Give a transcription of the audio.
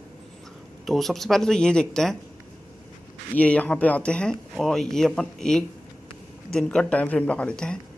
तो सबसे पहले तो ये देखते हैं, ये यहाँ पे आते हैं और ये अपन एक दिन का टाइम फ्रेम लगा लेते हैं।